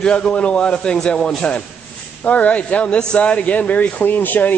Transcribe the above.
Juggling a lot of things at one time. All right, down this side again, very clean, shiny.